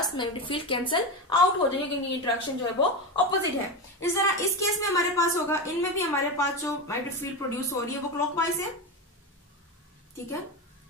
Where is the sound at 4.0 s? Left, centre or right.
Centre.